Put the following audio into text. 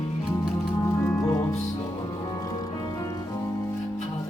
이유 없어.